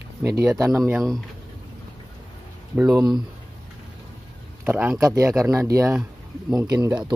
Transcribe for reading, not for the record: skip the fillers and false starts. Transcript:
Media tanam yang belum terangkat ya, karena dia mungkin nggak.